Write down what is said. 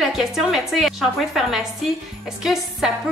La question, mais tu sais, shampoing de pharmacie, est-ce que ça peut